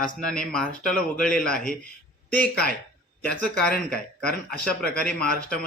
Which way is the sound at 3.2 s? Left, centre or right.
Centre.